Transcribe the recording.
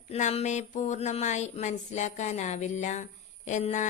നമ്മെ പൂർണ്ണമായി മനസ്സിലാക്കാനാവില്ല. എന്നാൽ.